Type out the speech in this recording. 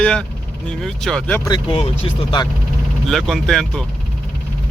Ні, ну що, для приколу, чисто так, для контенту.